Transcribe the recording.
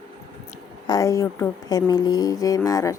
Hi YouTube family, Jai Maharashtra.